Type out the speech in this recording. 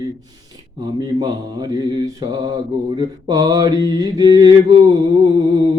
আমি মারের সাগর পাড়ি দেব।